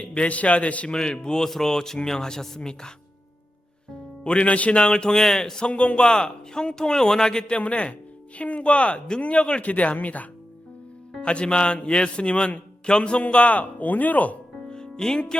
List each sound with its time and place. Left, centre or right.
0.0 s a man's voice: left
0.9 s a man's voice: left
4.2 s a man's voice: left
4.7 s a man's voice: left
5.6 s a man's voice: left
6.1 s a man's voice: left
7.6 s a man's voice: left
9.6 s speech: left
11.2 s a man's voice: left
13.2 s speech: left
14.7 s music: left